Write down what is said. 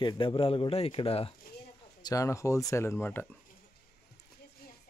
డబరాలు కూడా ఇక్కడ చాలా హోల్సేల్ అనమాట.